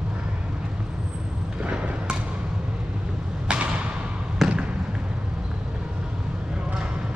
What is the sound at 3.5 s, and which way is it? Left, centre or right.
Thump, right.